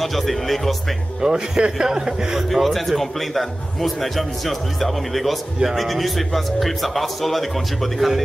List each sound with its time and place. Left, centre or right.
0.0 s a man's voice: centre
1.2 s a man's voice: centre
2.5 s a man's voice: centre